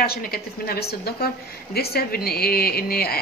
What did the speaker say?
عشان اكتف منها بس الذكر. دي السبب ان.